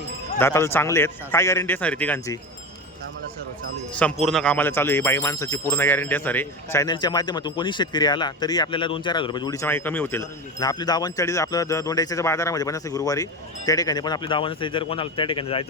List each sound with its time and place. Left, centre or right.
0.3 s speech: centre
3.9 s speech: centre